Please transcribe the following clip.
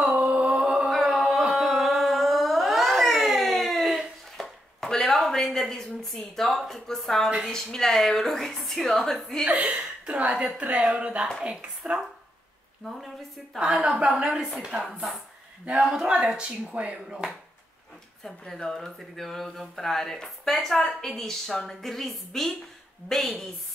Volevamo prenderli su un sito che costavano 10.000 euro questi cosi. Trovati a 3 euro da Extra. No, 1,70 euro. Ah no, bravo, 1,70 euro. Ne avevamo trovati a 5 euro. Sempre loro se li devono comprare. Special Edition Grisby Baileys.